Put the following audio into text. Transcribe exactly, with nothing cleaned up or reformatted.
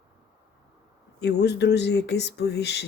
І ось, друзі, якесь сповіщення.